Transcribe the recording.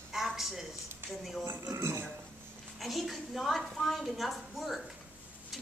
Axes than the old woodcutter, and he could not find enough work to